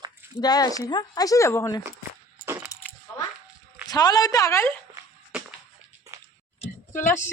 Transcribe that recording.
যাই আসি, হ্যাঁ, এসে যাবো ওখানে। ছাওয়ালা হয়তো আগাল চলে আসছি।